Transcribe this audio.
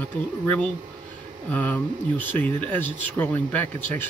Rebel, you'll see that as it's scrolling back, it's actually